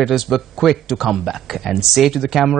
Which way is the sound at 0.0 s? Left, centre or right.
Centre.